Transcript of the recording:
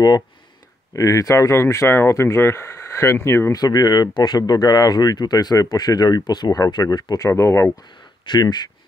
I cały czas myślałem o tym, że chętnie bym sobie poszedł do garażu i tutaj sobie posiedział i posłuchał czegoś, poczadował czymś.